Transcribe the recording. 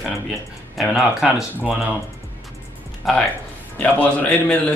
Gonna be having all kind of shit going on. All right, y'all boys on the 80 minute.